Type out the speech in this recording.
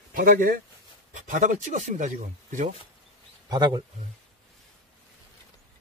바닥을 찍었습니다, 지금. 그죠? 바닥을.